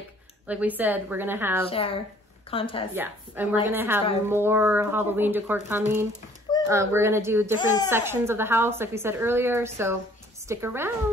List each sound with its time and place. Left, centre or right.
0.5 s a woman's voice: centre
1.7 s a woman's voice: centre
2.9 s a woman's voice: centre
6.5 s a sound: centre
6.9 s a woman's voice: centre